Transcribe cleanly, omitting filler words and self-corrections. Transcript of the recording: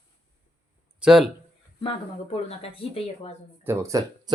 चल. माग माग पळू नका, हिथं एक वाजू नका. ते बघ, चल.